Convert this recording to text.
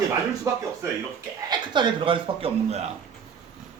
맞을 수밖에 없어요. 이렇게 깨끗하게 들어갈 수밖에 없는 거야.